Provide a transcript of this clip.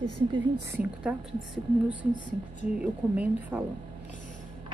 35 e 25, tá? 35 minutos e 25 de eu comendo e falando.